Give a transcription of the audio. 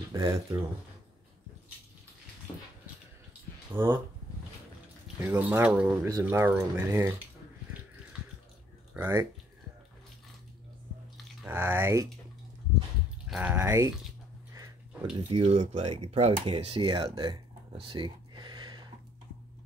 Bathroom. Huh? Here go my room. This is my room in here. Right? Alright. Alright. What does the view look like? You probably can't see out there. Let's see.